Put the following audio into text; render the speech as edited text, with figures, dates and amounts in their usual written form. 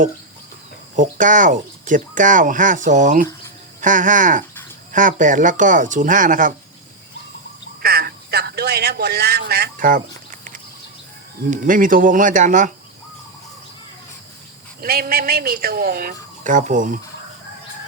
6 69 79 52 55 58 แล้วก็ 05 นะครับ ค่ะ กลับด้วยนะบนล่างนะ ครับ ไม่มีตัววงเนาะอาจารย์เนาะ ไม่มีตัววง ครับผม